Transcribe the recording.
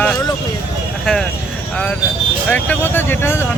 হ্যাঁ, আর একটা কথা যেটা।